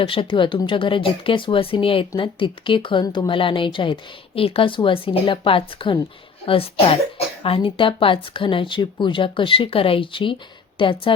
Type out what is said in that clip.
लक्षात ठेवा, तुमच्या घरात जितक्या सुवासिनी आहेत ना तितके खण तुम्हाला आणायचे आहेत. एका सुवासिनीला 5 खण असतात आणि त्या 5 खणाची पूजा कशी करायची त्याचा.